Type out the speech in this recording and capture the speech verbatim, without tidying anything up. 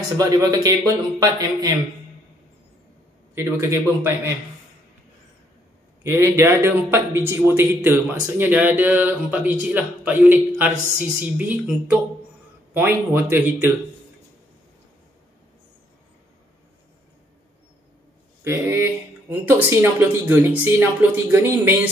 Sebab dia pakai kabel empat milimeter. Okay, dia pakai kabel empat milimeter. Okay, dia ada empat biji water heater. Maksudnya dia ada empat biji lah, empat unit R C C B untuk point water heater. Okay, untuk C enam puluh tiga ni, C enam puluh tiga ni main